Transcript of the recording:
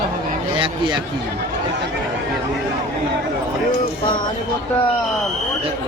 একই একই। পানি বোতল।